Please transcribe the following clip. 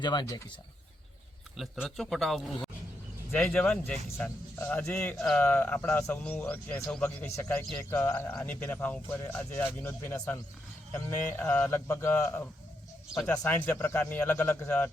જવાન જય કિસાન. એટલે તરત ચો પટાવ પૂરું. જય જવાન જય કિસાન. આજે આપણા સૌનું કે સૌભાગ્ય કહી શકાય કે એક આનીભાઈના ફાર્મ ઉપર આજે આ વિનોદભાઈના સન એમને લગભગ 50-60 જે પ્રકારની અલગ અલગ.